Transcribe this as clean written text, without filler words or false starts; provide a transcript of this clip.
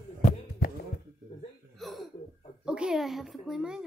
Okay, I have to play Minecraft.